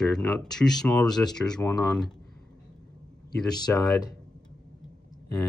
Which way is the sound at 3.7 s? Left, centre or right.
Centre.